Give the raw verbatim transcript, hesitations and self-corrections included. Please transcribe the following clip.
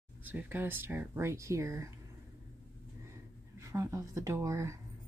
So we've got to start right here in front of the door.